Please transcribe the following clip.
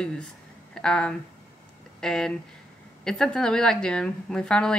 lose. And it's something that we like doing. We finally